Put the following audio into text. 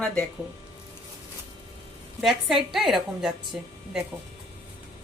দেখো ব্যাক সাইডটা এরকম যাচ্ছে, দেখো।